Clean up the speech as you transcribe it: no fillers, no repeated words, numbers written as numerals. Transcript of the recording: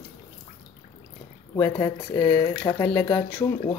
ወተት ከፈለጋችሁም።